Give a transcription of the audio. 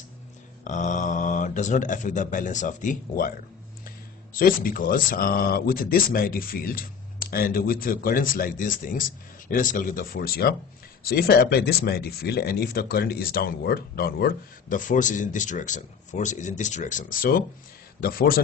does not affect the balance of the wire. So it's because with this magnetic field and with currents like these things, let us calculate the force here. So if I apply this magnetic field and if the current is downward, the force is in this direction, force is in this direction. So the force on